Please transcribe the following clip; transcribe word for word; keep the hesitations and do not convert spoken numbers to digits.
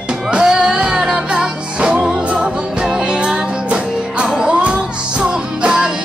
What about the soul of a man? I want somebody.